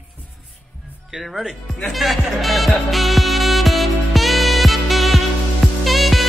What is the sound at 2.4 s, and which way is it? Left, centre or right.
Music, centre.